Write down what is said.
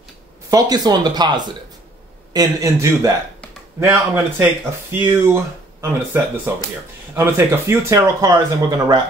Focus on the positive and do that. Now I'm going to take a few, I'm going to set this over here. I'm going to take a few tarot cards and we're going to wrap